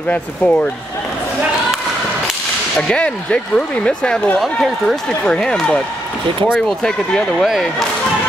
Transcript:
Advance it forward. Again, Jake Ruby mishandle, uncharacteristic for him, but Corey will take it the other way.